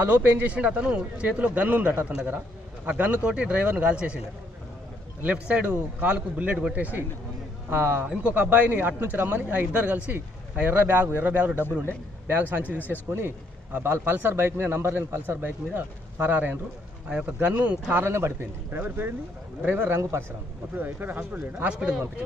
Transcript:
ఆ లోపు ఏం చేసిండు అతను, చేతిలో గన్ను ఉందట అతని దగ్గర. ఆ గన్ను తోటి డ్రైవర్ని కాల్చేసిండట. లెఫ్ట్ సైడ్ కాలుకు బుల్లెట్ కొట్టేసి ఇంకొక అబ్బాయిని అటు నుంచి రమ్మని ఆ ఇద్దరు కలిసి ఆ ఎర్ర బ్యాగులో డబ్బులు ఉండే బ్యాగ్ సంచి తీసేసుకొని ఆ పల్సర్ బైక్ మీద, నంబర్ లేని పల్సర్ బైక్ మీద పరారైనరు. ఆ యొక్క గన్ను కార్లోనే పడిపోయింది. డ్రైవర్ పేరుంది? డ్రైవర్ రంగు పరశురామ్. ఇప్పుడు ఎక్కడ హాస్పిటల్? హాస్పిటల్ పంపించారు.